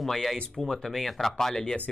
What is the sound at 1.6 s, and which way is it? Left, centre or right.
Speech, left.